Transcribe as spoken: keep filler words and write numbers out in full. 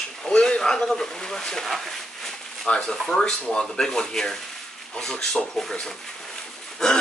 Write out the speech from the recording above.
Oh, wait, wait, I got the Okay. All right, so the first one, the big one here. Oh, this looks so cool, Kristen.